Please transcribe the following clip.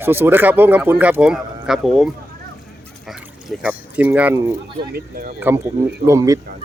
สู้ๆนะครับวงคำผุนครับผมครับผม อ่ะนี่ครับทีมงาน ร่วมมิตรนะครับ คำผุนร่วมมิตร